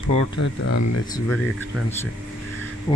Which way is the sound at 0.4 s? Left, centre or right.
Left.